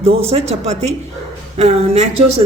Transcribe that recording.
Dosa, chapati, nachos.